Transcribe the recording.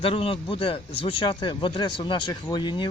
Дарунок буде звучати в адресу наших воїнів.